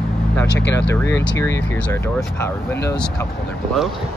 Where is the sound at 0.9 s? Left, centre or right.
Centre.